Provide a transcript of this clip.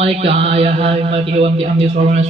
عليك يا هاوي مالك وامدي أمدي صلى.